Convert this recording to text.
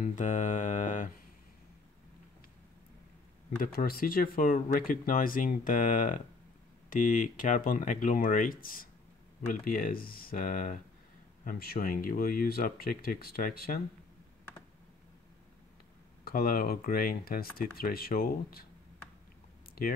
And the procedure for recognizing the carbon agglomerates will be as I'm showing. You will use object extraction, color or gray intensity threshold.